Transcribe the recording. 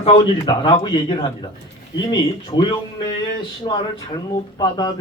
안타까운 일이다라고 얘기를 합니다. 이미 조영래의 신화를 잘못 받아들인.